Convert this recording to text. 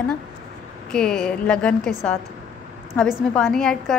ना कि लगन के साथ। अब इसमें पानी ऐड कर।